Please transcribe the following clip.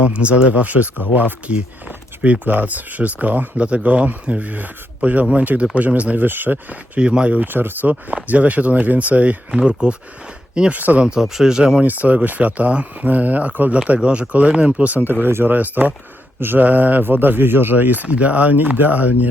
Zalewa wszystko, ławki, Spielplatz, wszystko. Dlatego w momencie, gdy poziom jest najwyższy, czyli w maju i czerwcu, zjawia się tu najwięcej nurków. I nie przesadzam to, przyjeżdżają oni z całego świata, a dlatego, że kolejnym plusem tego jeziora jest to, że woda w jeziorze jest idealnie, idealnie.